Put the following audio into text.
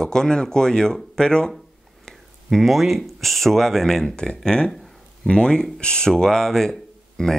Con el cuello, pero muy suavemente, ¿eh? Muy suavemente.